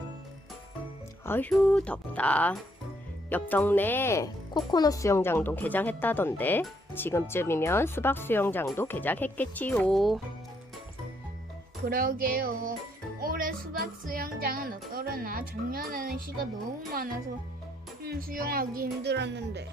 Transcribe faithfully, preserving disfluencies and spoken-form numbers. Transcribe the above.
아휴, 덥다. 옆 동네 코코넛 수영장도 개장했다던데 지금쯤이면 수박 수영장도 개장했겠지요. 그러게요. 올해 수박 수영장은 어떠려나? 작년에는 씨가 너무 많아서 음, 수영하기 힘들었는데.